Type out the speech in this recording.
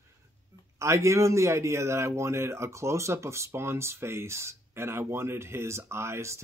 I gave him the idea that I wanted a close-up of Spawn's face, and I wanted his eyes to